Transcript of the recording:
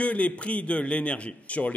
Que les prix de l'énergie. Sur